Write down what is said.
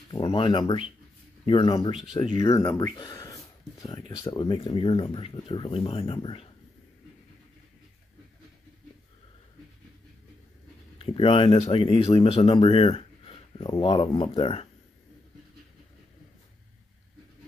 Or my numbers. Your numbers. It says your numbers. So I guess that would make them your numbers, but they're really my numbers. Keep your eye on this. I can easily miss a number here. There's a lot of them up there.